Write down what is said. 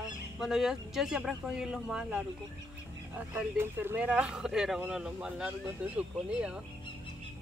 Bueno, yo siempre escogí los más largos. Hasta el de enfermera era uno de los más largos, se suponía.